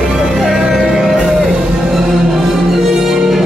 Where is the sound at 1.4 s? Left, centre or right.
Centre.